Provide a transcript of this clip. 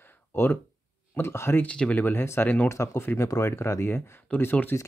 और मतलब हर एक चीज़ अवेलेबल है, सारे नोट्स आपको फ्री में प्रोवाइड करा दिए हैं। तो रिसोर्सेज।